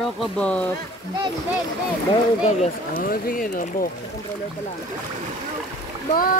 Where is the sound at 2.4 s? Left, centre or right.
Left.